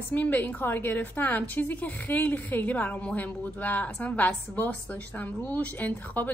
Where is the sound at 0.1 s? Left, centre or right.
Left.